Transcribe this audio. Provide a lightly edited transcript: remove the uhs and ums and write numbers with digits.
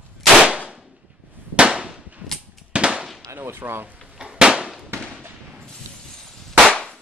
I know what's wrong.